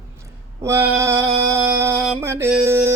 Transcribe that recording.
ว่ามาเด้